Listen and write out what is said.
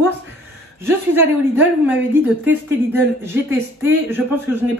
Je suis allée au Lidl, vous m'avez dit de tester Lidl, j'ai testé. Je pense que je n'ai